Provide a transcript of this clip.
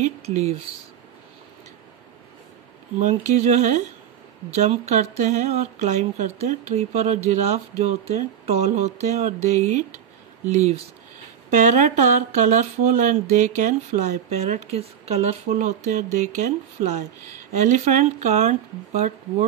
Eat leaves. Monkey जो है jump करते हैं और क्लाइंब करते हैं ट्री पर, और जिराफ जो होते हैं टॉल होते हैं और they eat leaves. Parrot are colourful and they can fly. Parrot के कलरफुल होते हैं, they can fly. Elephant can't but would.